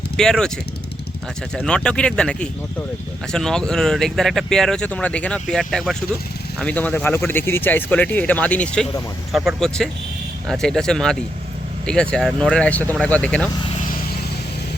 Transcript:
Pair রয়েছে। আচ্ছা, নটটাও কি রেগদা নাকি? নটটাও রেগদার। আচ্ছা, রেগদার একটা পেয়ার রয়েছে, তোমরা দেখে নাও পেয়ারটা একবার শুধু। আমি তোমাদের ভালো করে দেখিয়ে দিচ্ছি আইস কোয়ালিটি। এটা মাদি নিশ্চয়ই? ওটা মাদি। ছটপট করছে। আচ্ছা, এটা হচ্ছে মাদি, ঠিক আছে। আর নরের আইসটা তোমরা একবার দেখে নাও।